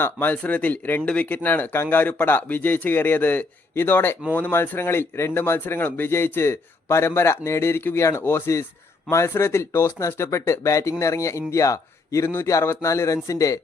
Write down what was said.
മത്സരത്തിൽ 2 വിക്കറ്റിനാണ് കങ്കാരുപ്പട വിജയിച്ചു കയറിയത്. ഇതോടെ 3 മത്സരങ്ങളിൽ 2 മത്സരങ്ങളും വിജയിച്ച് പരമ്പര നേടിയിരിക്കുകയാണ് ഓസീസ്. മത്സരത്തിൽ ടോസ് നഷ്ടപ്പെട്ട് ബാറ്റിംഗിനിറങ്ങിയ ഇന്ത്യ 264 റൺസിന്റെ